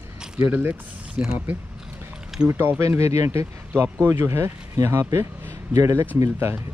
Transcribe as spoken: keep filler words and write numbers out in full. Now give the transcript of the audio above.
Z L x यहाँ पे, क्योंकि top and variant है तो आपको जो है यहाँ पे Z L x मिलता है।